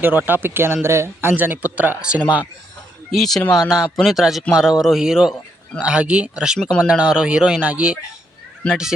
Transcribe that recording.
ಇರುವ ಟಾಪಿಕ್ ಏನಂದರೆ ಅಂಜನಿ ಪುತ್ರ ಸಿನಿಮಾ. ಈ ಸಿನಿಮಾನ ಪುನೀತ್ ರಾಜ್ಕುಮಾರ್ ಅವರು ಹೀರೋ ಆಗಿ, ರಶ್ಮಿಕಾ ಮಂದಣ್ಣ ಅವರು ಹೀರೋಯಿನ್ ಆಗಿ ನಟಿಸಿ.